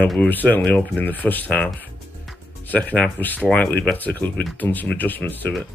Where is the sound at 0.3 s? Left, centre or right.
Left.